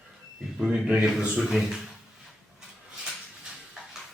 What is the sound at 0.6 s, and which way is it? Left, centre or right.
Speech, centre.